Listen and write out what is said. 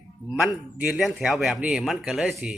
มันยืนเรียงแถวแบบนี้มันก็เลยสิ